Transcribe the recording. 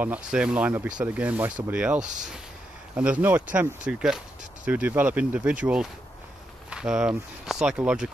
On that same line will be said again by somebody else. And there's no attempt to develop individual psychological.